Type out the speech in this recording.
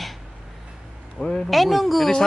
Oh, nungguin. Ini.